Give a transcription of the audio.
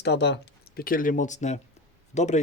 Stada, piekielnie mocne, w dobrej.